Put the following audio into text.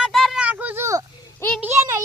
રાખું છું. ઇન્ડિયન.